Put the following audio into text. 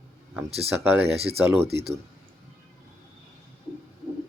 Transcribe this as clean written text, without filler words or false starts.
आमची सकाळ अशी चालू होती इथून.